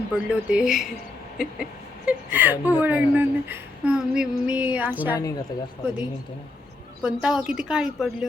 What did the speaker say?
पडले होते. तू काय निघत नाही. ओळखणार नाही. मी अशा तू नाही निघत जास्त. कधी? मी निघतो ना. पण तवा किती काळी पडले.